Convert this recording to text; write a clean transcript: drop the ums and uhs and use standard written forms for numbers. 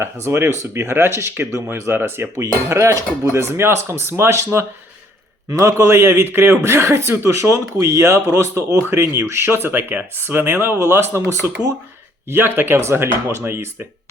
Зварив собі гречечки, думаю, зараз я поїм гречку, буде з м'яском, смачно. Но коли я відкрив, бляха, цю тушонку, я просто охренів. Що це таке? Свинина у власному соку? Як таке взагалі можна їсти?